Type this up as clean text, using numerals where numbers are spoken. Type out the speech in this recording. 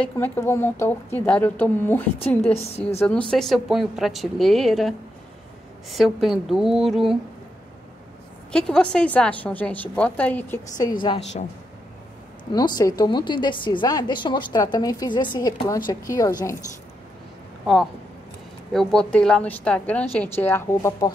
Como é que eu vou montar o orquidário? Eu tô muito indecisa. Não sei se eu ponho prateleira, se eu penduro. O que que vocês acham, gente? Bota aí o que que vocês acham. Não sei, tô muito indecisa. Ah, deixa eu mostrar. Também fiz esse replante aqui, ó, gente. Ó, eu botei lá no Instagram, gente, é arroba.